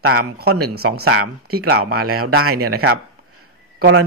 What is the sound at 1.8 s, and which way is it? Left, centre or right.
Speech, right.